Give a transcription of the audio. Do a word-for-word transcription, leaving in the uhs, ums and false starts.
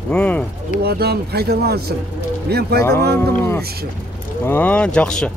Бул адам пайдалансын. Мен пайдаландым муну үч жыл. Жакшы.